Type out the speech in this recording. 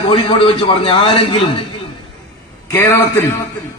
കോഴിക്കോട് വെച്ച് പറഞ്ഞ ആരെങ്കിലും കേരളത്തിൽ